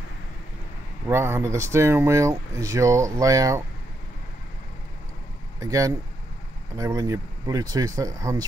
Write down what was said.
Right hand of the steering wheel is your layout. Again, enabling your Bluetooth hands.